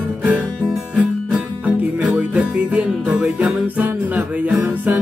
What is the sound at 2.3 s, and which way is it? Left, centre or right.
Music, right.